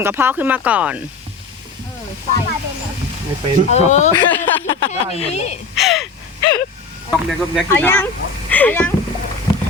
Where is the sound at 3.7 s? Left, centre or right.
Left.